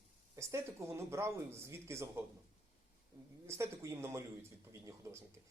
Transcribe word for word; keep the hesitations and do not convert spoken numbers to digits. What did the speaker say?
Естетику вони брали звідки завгодно. Естетику їм намалюють відповідні художники.